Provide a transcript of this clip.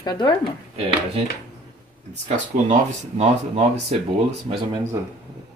Liquidificador, amor? É, a gente descascou nove cebolas, mais ou menos.